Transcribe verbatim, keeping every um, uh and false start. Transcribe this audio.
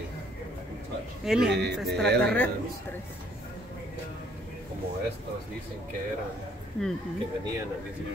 Aliens, de extraterrestres. Como estos dicen que eran, Ujú. Que venían al mismo.